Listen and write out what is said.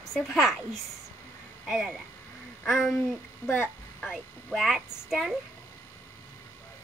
Surprise. I love that. But alright, that's done.